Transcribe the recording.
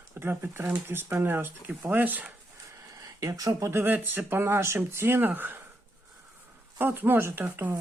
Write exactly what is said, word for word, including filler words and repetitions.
Для підтримки спини ось такий пояс. Якщо подивитися по нашим цінах, от можете, хто.